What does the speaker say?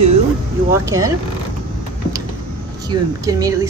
You walk in, you can immediately